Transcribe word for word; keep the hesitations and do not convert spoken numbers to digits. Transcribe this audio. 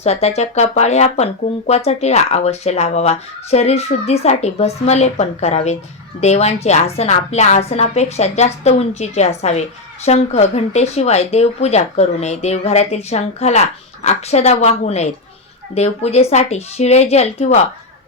स्वतःच्या कपाळी आपण कुंकवाचा टिळा अवश्य लावावा. शरीर शुद्धीसाठी भस्मलेपन करावे. देवांचे आसन आपल्या आसनापेक्षा जास्त उंचीचे असावे. शंख घंटेशिवाय देवपूजा करू नये. देवघरातील शंखाला अक्षदा वाहू नयेत. देवपूजेसाठी शिळेजल किंवा.